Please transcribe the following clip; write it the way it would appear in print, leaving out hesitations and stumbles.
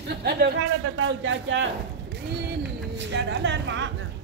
Lên được không? Từ từ, chờ chờ. Chờ đỡ lên mà.